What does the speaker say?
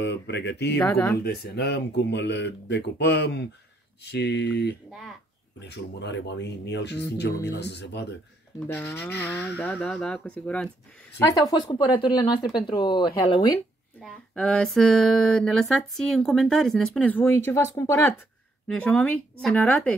pregătim, cum îl desenăm, cum îl decupăm și... Da. Punem și o lumânare, mami, în el și stingem lumina să se vadă. Da, da, da, da, cu siguranță. Sigur. Astea au fost cumpărăturile noastre pentru Halloween. Da. Să ne lăsați în comentarii, să ne spuneți voi ce v-ați cumpărat. Nu-i așa, mami? Să ne arate.